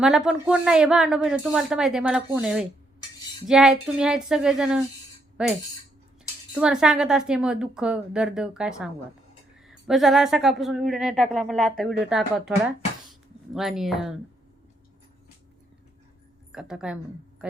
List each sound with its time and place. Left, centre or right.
0.0 s speech: centre
16.5 s speech: centre